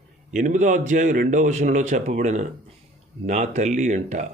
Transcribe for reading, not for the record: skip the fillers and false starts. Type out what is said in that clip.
8వ అధ్యాయం 2వ వచనంలో చెప్పబడిన నా తల్లి అంట.